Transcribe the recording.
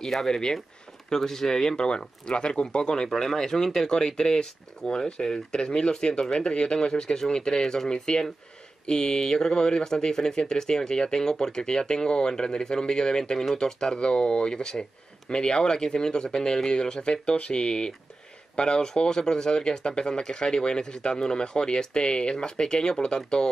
Irá a ver bien. Creo que sí se ve bien, pero bueno, lo acerco un poco, no hay problema. Es un Intel Core i3, ¿cómo es? El 3220, el que yo tengo, sabéis que es un i3 2100. Y yo creo que va a haber bastante diferencia entre este y el que ya tengo, porque el que ya tengo en renderizar un vídeo de 20 minutos tardo, yo qué sé, media hora, 15 minutos, depende del vídeo y de los efectos. Y para los juegos el procesador que ya se está empezando a quejar y voy necesitando uno mejor. Y este es más pequeño, por lo tanto.